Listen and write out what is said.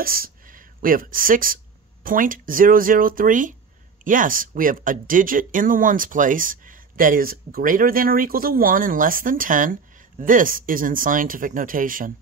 We have 6.003. Yes, we have a digit in the ones place that is greater than or equal to 1 and less than 10. This is in scientific notation.